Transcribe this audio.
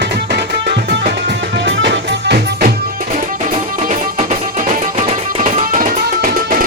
(no speech)